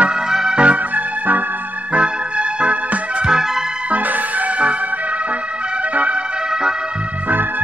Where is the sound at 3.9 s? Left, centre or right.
Right.